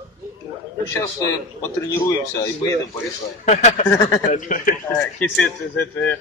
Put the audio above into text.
Ну, сейчас потренируемся и поедем порешаем. He said that.